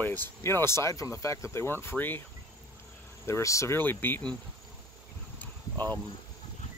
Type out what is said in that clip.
You know, aside from the fact that they weren't free, they were severely beaten.